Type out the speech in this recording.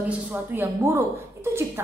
sesuatu yang buruk. Itu ciptaan.